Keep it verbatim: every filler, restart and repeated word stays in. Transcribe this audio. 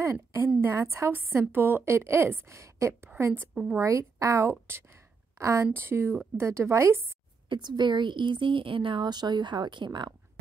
And that's how simple it is. It prints right out onto the device. It's very easy, and now I'll show you how it came out.